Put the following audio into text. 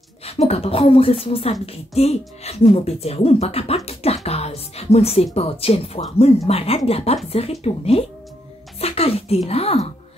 Mo kapav pran mo responsabilite. Me mo pe dir ou, mo pa kapav kit lakaz. Mo'nn sey parti enn fwa, mo'nn malad laba, bizin retourne. Sa kalite la.